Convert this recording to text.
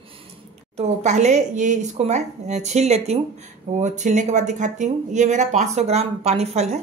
तो पहले ये इसको मैं छील लेती हूँ, वो छीलने के बाद दिखाती हूँ। ये मेरा 500 ग्राम पानी फल है।